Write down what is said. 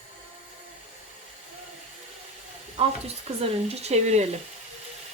Alt üst kızarınca çevirelim.